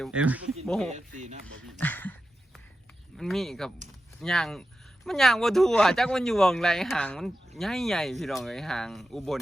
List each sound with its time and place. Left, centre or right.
0.0 s speech: centre
0.9 s speech: right
1.8 s a sound: centre
3.2 s speech: centre